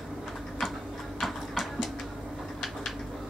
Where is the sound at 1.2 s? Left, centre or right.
Centre.